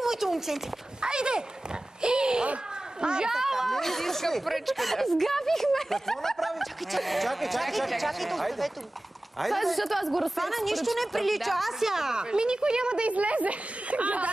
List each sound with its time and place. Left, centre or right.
0.0 s a sound: centre
1.0 s a sound: right
3.0 s speech: right
3.3 s a woman's voice: centre
3.7 s speech: centre
6.4 s speech: centre
11.8 s a woman's voice: centre
12.2 s speech: right
13.0 s speech: right